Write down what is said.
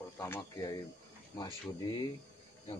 Pertama Kiai Masyudi, yang